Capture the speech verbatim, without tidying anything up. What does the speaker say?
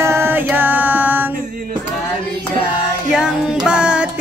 Yang Yang bati.